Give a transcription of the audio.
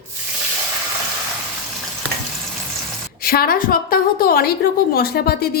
সারা সপ্তাহ তো অনেক রকম মশলাপাতি দিয়ে।